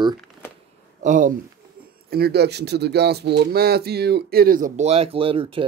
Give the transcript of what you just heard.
Introduction to the Gospel of Matthew. It is a black letter text.